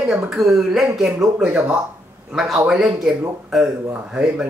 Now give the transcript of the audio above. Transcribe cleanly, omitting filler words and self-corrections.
เนี่ยมันคือเล่นเกมลุกโดยเฉพาะ มันเอาไว้เล่นเกมลุก เออว่าเฮ้ยมัน